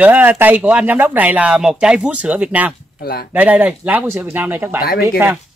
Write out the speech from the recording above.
Ở tay của anh giám đốc này là một trái vú sữa Việt Nam. Đây đây đây, lá vú sữa Việt Nam này các bạn biết ha.